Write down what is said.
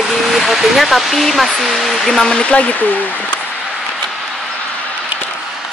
Di haltenya tapi masih 5 menit lagi tuh.